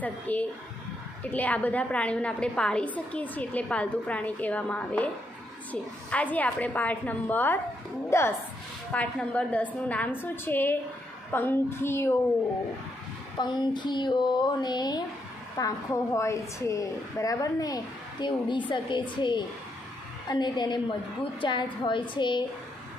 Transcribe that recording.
શકીએ. એટલે આ બધા પ્રાણીઓને આપણે પાળી શકીએ છીએ, એટલે પાલતુ પ્રાણી કહેવામાં આવે છે. આજે આપણે પાઠ નંબર 10, પાઠ નંબર 10નું નામ શું છે? પંખીઓ. પંખીઓને પાંખો હોય છે, બરાબર ને? તે ઉડી શકે છે અને તેને મજબૂત ચાંચ હોય છે.